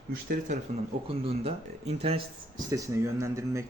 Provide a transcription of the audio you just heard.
Müşteri tarafından okunduğunda internet sitesine yönlendirilmek.